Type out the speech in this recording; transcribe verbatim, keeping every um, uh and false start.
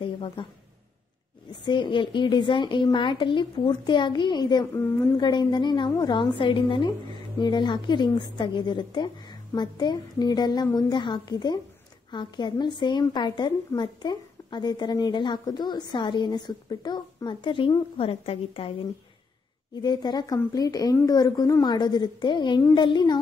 ಇವಾಗ ಸೇ ಈ ಡಿಸೈನ್ ಈ ಮ್ಯಾಟಲ್ಲಿ ಪೂರ್ತಿಯಾಗಿ ಇದೆ ಮುಂದ್ಗಡೆಯಿಂದನೇ ನಾವು ರಾಂಗ್ ಸೈಡಿಂದನೇ ನೀಡಲ್ ಹಾಕಿ ರಿಂಗ್ಸ್ ತೆಗೆದಿರುತ್ತೆ. ಮತ್ತು ನೀಡಲ್ನ ಮುಂದೆ ಹಾಕಿದೆ, ಹಾಕಿ ಆದಮೇಲೆ ಸೇಮ್ ಪ್ಯಾಟರ್ನ್ ಮತ್ತೆ ಅದೇ ಥರ ನೀಡಲ್ ಹಾಕೋದು, ಸಾರಿಯನ್ನು ಸುತ್ತಬಿಟ್ಟು ಮತ್ತೆ ರಿಂಗ್ ಹೊರಗೆ ತೆಗಿತಾ ಇದ್ದೀನಿ. ಇದೇ ಥರ ಕಂಪ್ಲೀಟ್ ಎಂಡ್ವರೆಗೂ ಮಾಡೋದಿರುತ್ತೆ. ಎಂಡಲ್ಲಿ ನಾವು.